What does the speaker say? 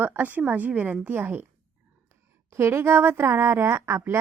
अशी माझी विनंती आहे. खेडेगावात राहणाऱ्या आपल्या.